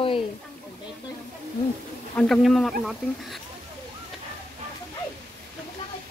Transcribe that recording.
Oy. Ang kami mamatmating.